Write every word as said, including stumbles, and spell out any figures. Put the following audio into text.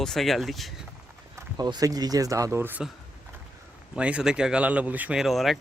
Paos'a geldik. Paos'a gideceğiz daha doğrusu. Manisa'daki agalarla buluşma yeri olarak.